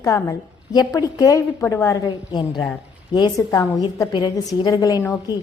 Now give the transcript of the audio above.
எப்படி கேள்விப்படுவார்கள் என்றார். இயேசு தாம் உயிர்த்த பிறகு சீடர்களை நோக்கி,